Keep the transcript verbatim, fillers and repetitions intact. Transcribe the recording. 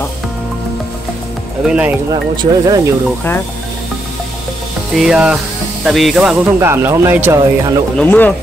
Ở bên này chúng ta cũng chứa được rất là nhiều đồ khác. Thì uh, tại vì các bạn cũng thông cảm là hôm nay trời Hà Nội nó mưa.